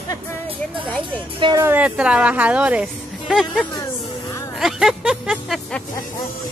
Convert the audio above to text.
Lleno de aire. Pero de trabajadores.